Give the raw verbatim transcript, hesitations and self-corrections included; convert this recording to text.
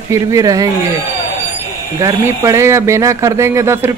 फिर भी रहेंगे। गर्मी पड़ेगा बेना खरीदेंगे दस रुपये।